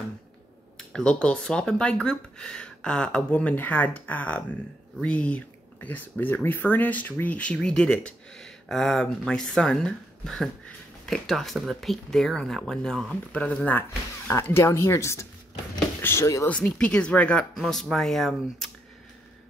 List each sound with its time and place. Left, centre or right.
0.7 s speech: centre
13.7 s speech: left
14.3 s speech: left
16.4 s speech: centre
17.6 s speech: centre